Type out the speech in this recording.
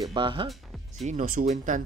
Baja, ¿sí? No suben tanto.